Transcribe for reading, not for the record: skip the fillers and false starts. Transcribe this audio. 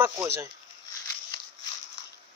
Coisa.